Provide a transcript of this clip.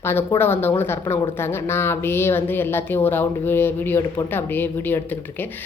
அந்த கூட வந்தவங்களும் தர்ப்பணம் கொடுத்தாங்க. நான் அப்படியே வந்து எல்லாத்தையும் ஒரு ரவுண்டு வீடியோ எடுப்போன்ட்டு அப்படியே வீடியோ எடுத்துக்கிட்டு இருக்கேன்.